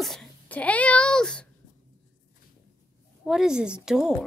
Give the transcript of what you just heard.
Tails! What is this door?